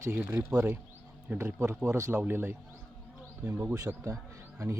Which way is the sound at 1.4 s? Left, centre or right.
Right.